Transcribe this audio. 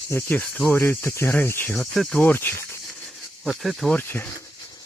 Які створюють такі речі. Оце творчість. Оце творче.